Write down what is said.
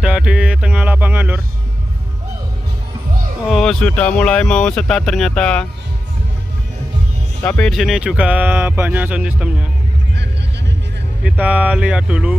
Ada di tengah lapangan, lur. Oh, sudah mulai mau start ternyata. Tapi di sini juga banyak sound systemnya. Kita lihat dulu.